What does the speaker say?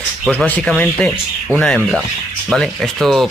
Pues básicamente una hembra, ¿vale? Esto